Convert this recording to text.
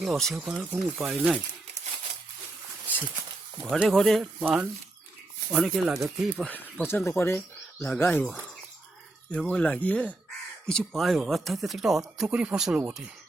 অস্বীকার করার কোনো উপায় নাই। ঘরে ঘরে পান অনেকে লাগাতেই পছন্দ করে, লাগায়ও এবং লাগিয়ে কিছু পায়ও, অর্থাৎ এটা একটা অর্থকরী ফসলও বটে।